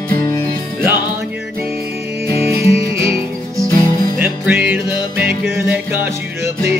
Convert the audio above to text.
On your knees and pray to the maker that caused you to bleed.